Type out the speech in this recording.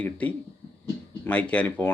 കിട്ടി. മൈക്കാനിപ്പോൾ.